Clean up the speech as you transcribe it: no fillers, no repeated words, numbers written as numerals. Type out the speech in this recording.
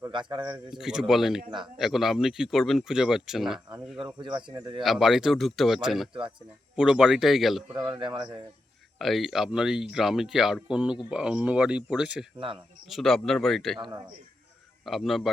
গাছ কাটাকাটি কিছু কিছু বলেনি? না। এখন আপনি কি করবেন খুঁজে পাচ্ছেন না? না, আমি কি করবো খুঁজে পাচ্ছি না তো যে। আর বাড়িতেও ঢুকতে পারছেন না? বাড়ি ঢুকতে পারছি না। পুরো বাড়িটাই গেল। পুরো বাড়ি ড্যামারেজ হয়ে গেছে। এই আপনার এই গ্রামে কি আর কোনো অন্য বাড়ি পড়েছে? না না। শুধু আপনার বাড়িটাই? আপনার বাড়ি। আপনার বাড়ি।